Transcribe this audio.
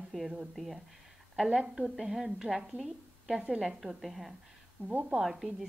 Fair होती है। Elect होते हैं डायरेक्टली। कैसे इलेक्ट होते हैं? वो पार्टी।